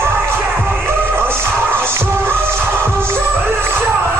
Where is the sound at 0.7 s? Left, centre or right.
Right.